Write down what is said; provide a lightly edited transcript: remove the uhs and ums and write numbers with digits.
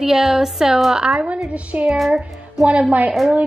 So I wanted to share one of my early